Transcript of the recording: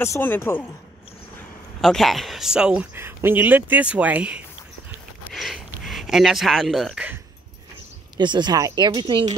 A swimming pool. Okay, so when you look this way, and that's how I look. This is how everything